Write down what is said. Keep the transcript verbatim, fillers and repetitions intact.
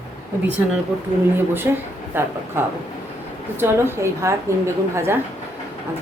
বিছানার উপর টুল নিয়ে বসে তারপর খাওয়াবো। তো চলো, এই ভাত, নিম বেগুন ভাজা।